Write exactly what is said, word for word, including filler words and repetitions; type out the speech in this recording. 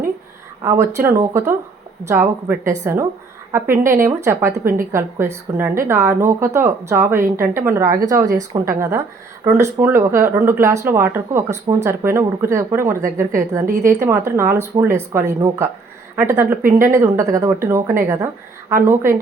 ఆ వచ్చిన నూకతో జావకు పెట్టేశాను. ఆ పిండినేమో చపాతీ పిండికి కలుపుకేసుకున్నాను అండి. నా నూకతో జావ ఏంటంటే మనం రాగి జావ చేసుకుంటాం కదా, రెండు స్పూన్లు ఒక రెండు గ్లాసుల వాటర్కు ఒక స్పూన్ సరిపోయినా ఉడికితే కూడా మన దగ్గరికి అవుతుందండి. ఇదైతే మాత్రం నాలుగు స్పూన్లు వేసుకోవాలి ఈ నూక. అంటే దాంట్లో పిండి అనేది ఉండదు కదా, ఒట్టి నూకనే కదా. ఆ నూక.